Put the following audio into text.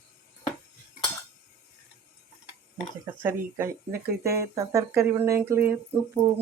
ಅಂಚ ಸರಿ ಕೈ ನೆಕ್ಕ್ ಇತ್ತೆ ತರಕಾರಿ ಪಂಡ ಎಂಕ್ಲು ಉಪ್ಪು.